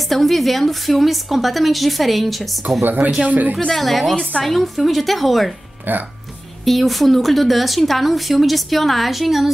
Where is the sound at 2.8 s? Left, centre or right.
Right.